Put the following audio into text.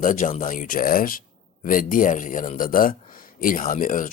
Candan Yüceer ve diğer yanında da İlhami Özcan.